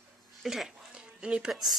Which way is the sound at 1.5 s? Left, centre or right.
Centre.